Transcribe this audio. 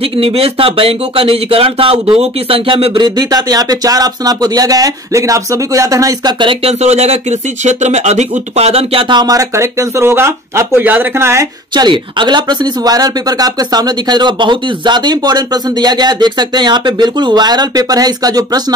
अधिक निवेश था, बैंकों का निजीकरण था, उद्योगों की संख्या में वृद्धि था। तो यहाँ पे चार ऑप्शन आपको दिया गया है, लेकिन आप सभी को याद रखना इसका करेक्ट आंसर हो जाएगा कृषि क्षेत्र में अधिक उत्पादन क्या था हमारा करेक्ट आंसर होगा, आपको याद रखना है। चलिए अगला प्रश्न इस वायरल पेपर का आपके सामने दिखाई दे रहा है, बहुत ही ज्यादा इंपॉर्टेंट प्रश्न दिया गया है, देख सकते हैं यहाँ पे बिल्कुल वायरल पेपर है। इसका जो प्रश्न।